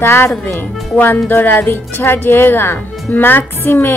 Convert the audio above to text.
Tarde, cuando la dicha llega, máxime.